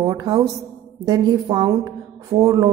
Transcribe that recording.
Goat house. Then he found four.